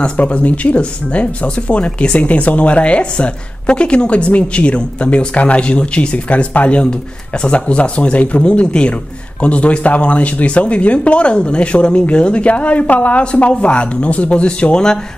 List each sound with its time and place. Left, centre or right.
0.0 s speech: left